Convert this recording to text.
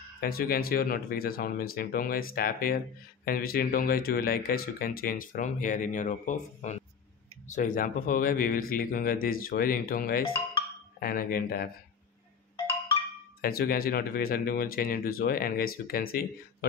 Friends, you can see your notification sound means ringtone guys. Tap here, and which ringtone guys do you like guys, you can change from here in your Oppo phone. So example for guys, we will click on this Joy ringtone guys, and again tap. Friends, you can see notification ringtone will change into Joy, and guys you can see.